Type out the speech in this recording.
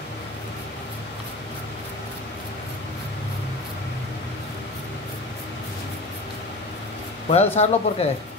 Voy a alzarlo porque